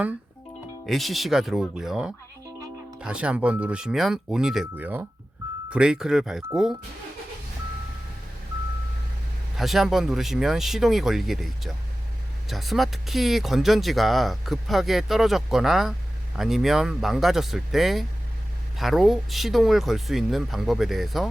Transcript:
ACC가 들어오고요. 다시 한번 누르시면 ON이 되고요. 브레이크를 밟고 다시 한번 누르시면 시동이 걸리게 돼 있죠. 자, 스마트키 건전지가 급하게 떨어졌거나 아니면 망가졌을 때 바로 시동을 걸 수 있는 방법에 대해서.